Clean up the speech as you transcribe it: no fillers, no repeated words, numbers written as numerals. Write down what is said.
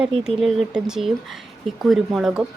രീതിയിൽ കിട്ടും ചെയ്യും. ഈ കുരുമുളകും.